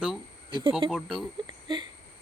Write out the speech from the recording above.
ഇപ്പൊ പൊട്ടു.